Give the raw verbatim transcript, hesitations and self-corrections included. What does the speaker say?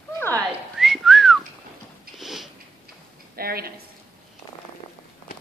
Good. Very nice.